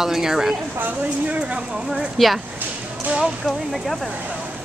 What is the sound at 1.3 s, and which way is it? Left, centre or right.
Speech, right.